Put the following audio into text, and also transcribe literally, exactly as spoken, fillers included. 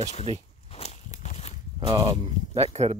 Yesterday. Um, that could have